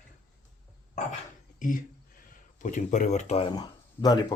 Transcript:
І потім перевертаємо. Далі.